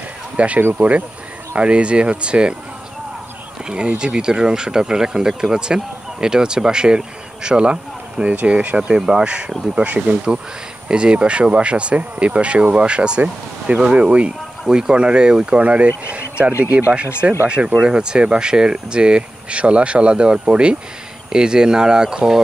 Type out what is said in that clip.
ঘাসের উপরে। আর এই যে হচ্ছে এই যে ভিতরের অংশটা আপনারা এখন দেখতে পাচ্ছেন, এটা হচ্ছে বাঁশের শলা। এই যে সাথে বাঁশ দুই পাশে কিন্তু, এই যে এই পাশেও বাঁশ আছে, এই পাশেও বাঁশ আছে। এভাবে ওই কর্নারে ওই কর্নারে চারদিকে বাঁশ আছে। বাঁশের পরে হচ্ছে বাঁশের যে শলা, শলা দেওয়ার পরেই এই যে নাড়া খড়।